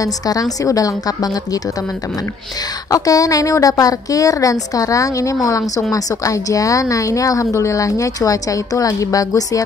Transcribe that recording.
Dan sekarang sih udah lengkap banget gitu teman-teman. Oke, nah ini udah parkir dan sekarang ini mau langsung masuk aja. Nah ini alhamdulillahnya cuaca itu lagi bagus ya.